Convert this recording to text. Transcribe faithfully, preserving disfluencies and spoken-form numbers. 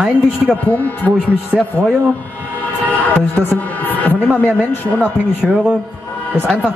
Ein wichtiger Punkt, wo ich mich sehr freue, dass ich das von immer mehr Menschen unabhängig höre, ist einfach,